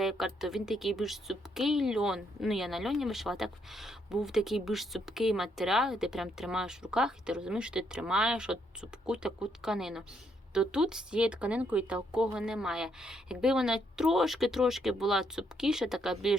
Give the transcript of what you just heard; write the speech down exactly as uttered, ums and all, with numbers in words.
То він такий більш цупкий льон. Ну, я на льоні вишила, так був такий більш цупкий матеріал, ти прям тримаєш в руках і ти розумієш, що ти тримаєш от цупку таку тканину. То тут з цією тканинкою такого немає. Якби вона трошки-трошки була цупкіша, така більш